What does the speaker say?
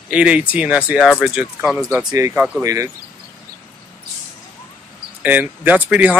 818, that's the average at condos.ca calculated. And that's pretty high.